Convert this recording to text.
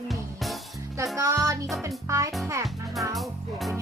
นี้ แล้วก็นี่ก็เป็นป้าย tag นะคะโอ้โหเป็น